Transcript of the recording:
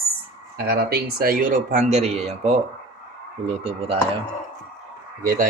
Nakarating sa Europe, Hungary. Ayan po. Luluto po tayo. Lagay tayo.